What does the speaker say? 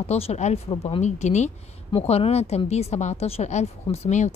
17400 جنيه مقارنة ب 17500.